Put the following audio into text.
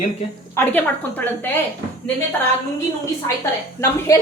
ಏನಕ್ಕೆ? ಅಡ್ಗೆ ಮಾಡ್ಕೊಂತಾಳಂತೆ. ನಿನ್ನೆ ತರ ನುಂಗಿ ನುಂಗಿ ಸಾಯ್ತಾರೆ. ನಮ್.